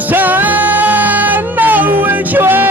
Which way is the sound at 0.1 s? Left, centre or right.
Right.